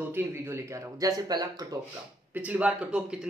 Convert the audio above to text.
दो तीन वीडियो लेके आ रहा हूँ। जैसे पहला कट ऑफ का, पिछली बार कट ऑफ कितने